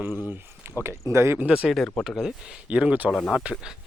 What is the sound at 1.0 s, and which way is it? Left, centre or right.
Speech, right.